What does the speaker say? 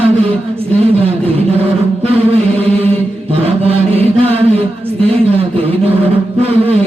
സ്നേഹത്തിനോറും പൂവേ, ത്വാഹാ നേതാവേ സ്നേഹത്തിനോറും പൂവേ.